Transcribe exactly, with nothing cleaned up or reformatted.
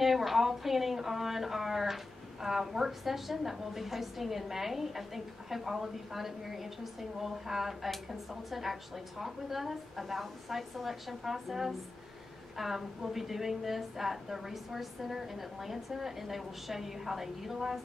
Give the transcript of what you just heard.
We're all planning on our uh, work session that we'll be hosting in May. I think, I hope all of you find it very interesting. We'll have a consultant actually talk with us about the site selection process. Um, we'll be doing this at the Resource Center in Atlanta, and they will show you how they utilize